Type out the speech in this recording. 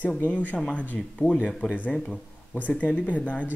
Se alguém o chamar de Puglia, por exemplo, você tem a liberdade de